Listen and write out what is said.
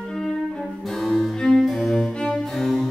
(no speech)